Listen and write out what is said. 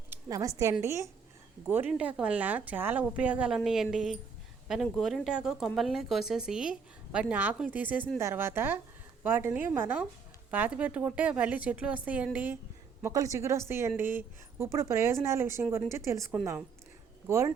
నమస్తే అండి. గోరింటాకు వలన చాలా ఉపయోగాలు ఉన్నాయండి. మనం గోరింటాకు కొమ్మల్ని కోసేసి వాటిని ఆకులు తీసేసిన తర్వాత వాటిని మనం పాతి పెట్టుకుంటే మళ్ళీ చెట్లు వస్తాయండి, మొక్కలు చిగురు వస్తాయండి. ఇప్పుడు ప్రయోజనాల విషయం గురించి తెలుసుకుందాం. గోరింటాకు.